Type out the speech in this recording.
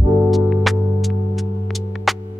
(no speech)